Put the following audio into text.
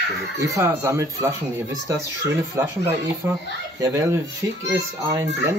Eva sammelt Flaschen, ihr wisst das, schöne Flaschen bei Eva. Der Velvet Fig ist ein Blend.